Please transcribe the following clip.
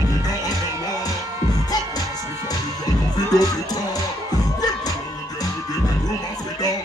We not on the wall. How must we for me, you know, we don't talk. When you the bedroom off the door.